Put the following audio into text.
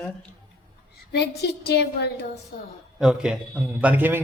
Vegetable dosa. Okay, దానికి ఏమేమి?